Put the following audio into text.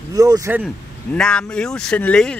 Vô sinh, nam yếu sinh lý.